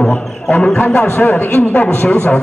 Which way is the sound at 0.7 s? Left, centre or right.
Left.